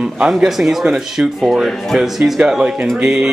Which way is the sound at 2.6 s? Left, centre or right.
Centre.